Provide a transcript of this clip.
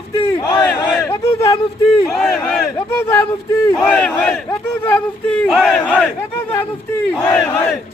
Mufti! Mehbooba Mufti! Mehbooba Mufti! Mehbooba Mufti! Mehbooba Mufti!